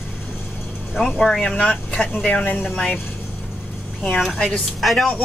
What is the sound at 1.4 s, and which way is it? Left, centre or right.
Speech, centre.